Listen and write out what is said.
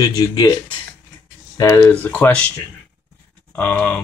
Should you get? That is the question.